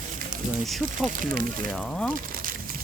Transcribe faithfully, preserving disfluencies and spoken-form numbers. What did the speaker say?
이건 슈퍼클론이고요.